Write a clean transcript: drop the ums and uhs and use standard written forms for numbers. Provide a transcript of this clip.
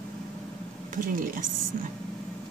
Прелестно.